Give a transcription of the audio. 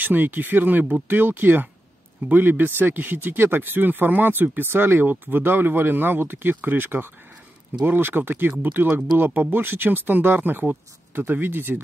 Кефирные бутылки были без всяких этикеток. Всю информацию писали, вот выдавливали на вот таких крышках. Горлышков таких бутылок было побольше, чем стандартных. Вот это видите,